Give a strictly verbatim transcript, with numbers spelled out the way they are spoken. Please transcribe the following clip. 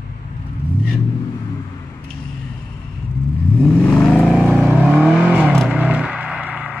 (no speech)